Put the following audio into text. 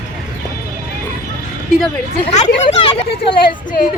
দিদা মেরেছে। চলে এসছে।